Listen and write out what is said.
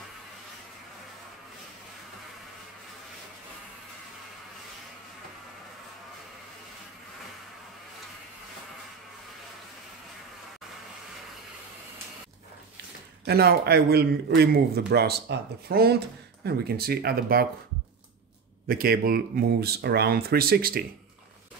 And now I will remove the brass at the front, and we can see at the back the cable moves around 360.